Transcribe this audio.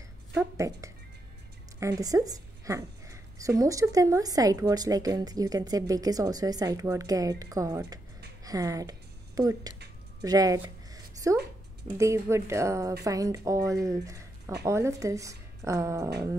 Puppet, and this is hat. So most of them are sight words, like you can say big is also a sight word, get, caught, had, put, read. So they would find all of this.